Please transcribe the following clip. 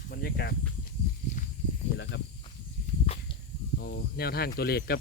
บรรยากาศนี่แหละครับ เอาแนวทางตัวเลขกับ